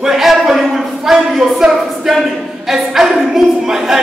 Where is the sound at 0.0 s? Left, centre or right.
Centre.